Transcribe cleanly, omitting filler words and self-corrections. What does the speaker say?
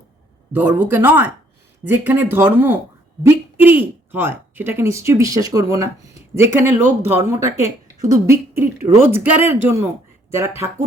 ধর্মকে নয়। যেখানে ধর্ম বিক্রি হয় সেটাকে নিশ্চয়ই বিশ্বাস করব না। যেখানে লোক ধর্মটাকে শুধু বিক্রি রোজগারের জন্য, যারা ঠাকুর।